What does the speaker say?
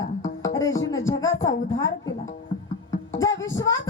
अरे जिनं जगाचा उद्धार केला, ज्या विश्वात.